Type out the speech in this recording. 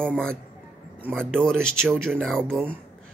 On my daughter's children album.